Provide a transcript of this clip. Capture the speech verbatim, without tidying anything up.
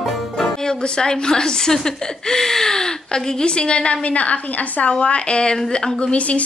Ohayo gozaimasu. Kagigising lang namin ng aking asawa and ang gumising.